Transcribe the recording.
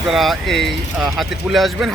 আপনারা এই হাতিরপুলে আসবেন।